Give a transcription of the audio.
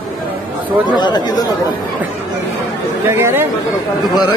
सोच में क्या कह रहे हैं? दोबारा।